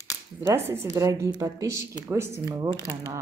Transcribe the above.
Здравствуйте, дорогие подписчики, гости моего канала.